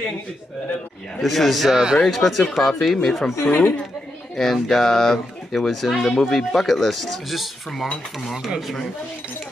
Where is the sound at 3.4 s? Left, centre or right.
Left.